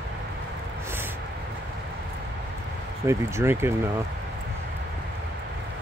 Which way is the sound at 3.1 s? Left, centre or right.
Centre.